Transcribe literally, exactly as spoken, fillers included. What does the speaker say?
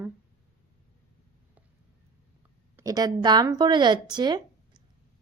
এটার দাম পড়ে যাচ্ছে।